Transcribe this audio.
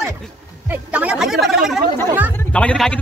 জামাই যদি খায় কিন্তু।